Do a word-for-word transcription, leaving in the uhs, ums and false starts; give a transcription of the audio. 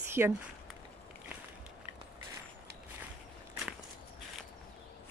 Bisschen.